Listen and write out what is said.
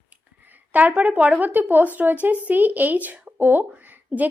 তারপরে পরবর্তী পোস্ট রয়েছে CHO।